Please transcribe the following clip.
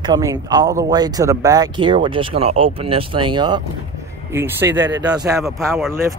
Coming all the way to the back here, we're just going to open this thing up. You can see that it does have a power lift.